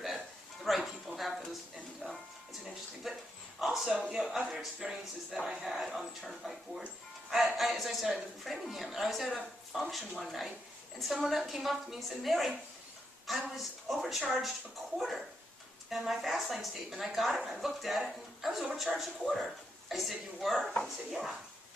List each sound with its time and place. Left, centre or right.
0.7 s music: centre
2.0 s music: right
2.6 s a sound: centre
4.3 s a man's voice: centre